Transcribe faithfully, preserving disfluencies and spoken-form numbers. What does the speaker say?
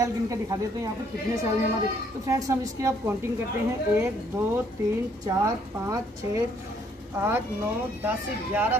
गिन के दिखा देते हैं यहाँ पर कितने सेल हैं हमारे। तो फ्रेंड्स हम इसकी अब काउंटिंग करते हैं, एक दो तीन चार पाँच छः आठ नौ दस ग्यारह।